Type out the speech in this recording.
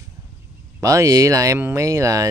Bởi vậy là em mới là.